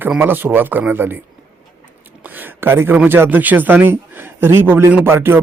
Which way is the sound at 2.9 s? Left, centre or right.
Right.